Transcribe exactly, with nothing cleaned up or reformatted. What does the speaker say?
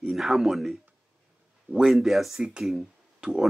in harmony when they are seeking to honor.